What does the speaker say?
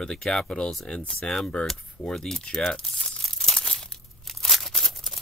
For the Capitals and Samberg for the Jets.